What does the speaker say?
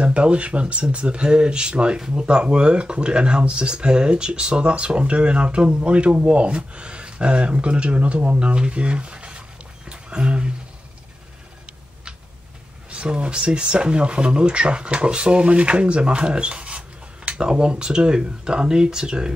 Embellishments into the page, like, would that work? Would it enhance this page? So that's what I'm doing. I've only done one. I'm going to do another one now with you. So see, setting me off on another track. I've got so many things in my head that I want to do, that I need to do.